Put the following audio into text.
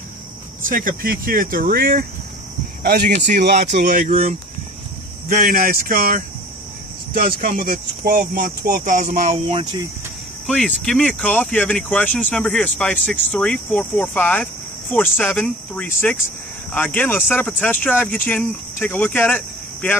Let's take a peek here at the rear. As you can see, lots of leg room. Very nice car. It does come with a 12-month, 12,000 mile warranty. Please give me a call if you have any questions. Number here is 563-445-4736. Again, let's set up a test drive, get you in, take a look at it. Be happy.